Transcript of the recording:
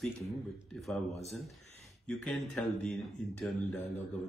Speaking, but if I wasn't, you can tell the internal dialogue of